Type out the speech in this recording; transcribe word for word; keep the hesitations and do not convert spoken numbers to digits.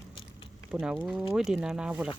พุ่นน่ะโอ้ยดินหนาวๆพุ่นล่ะ